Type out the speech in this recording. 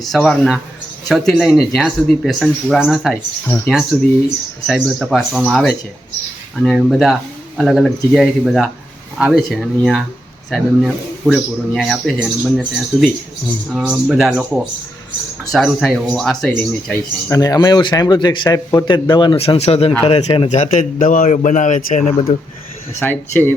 સવારના 6થી લઈને જ્યાં સુધી પેશન્ટ પૂરા ન થાય ત્યાં સુધી સાહેબ તપાસવામાં આવે છે અને બધા અલગ અલગ જગ્યાએથી બધા આવે છે અને અહીંયા સાહેબ એમને પૂરેપૂરો ન્યાય આપે છે અને બંને ત્યાં સુધી બધા લોકો સારું થાય એવો આશય લઈને જાય છે. અને અમે એવું સાંભળ્યું છે કે સાહેબ પોતે જ દવાનું સંશોધન કરે છે અને જાતે જ દવાઓ બનાવે છે અને બધું. સાહેબ છે.